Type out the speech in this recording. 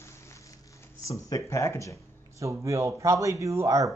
Some thick packaging. So we'll probably do our